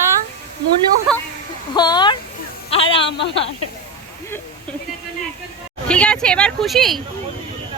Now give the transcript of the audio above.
মুনু, ওর আর আমার। ঠিক আছে, এবার খুশি?